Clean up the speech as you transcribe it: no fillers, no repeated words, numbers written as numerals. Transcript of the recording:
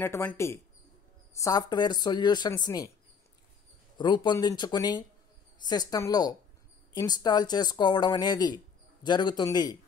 Software సొల్యూషన్స్ని రూపొందించుకుని సిస్టంలో install చేసుకోవడం అనేది జరుగుతుంది.